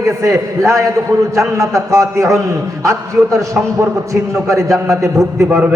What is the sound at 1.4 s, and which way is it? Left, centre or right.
A man's voice, right.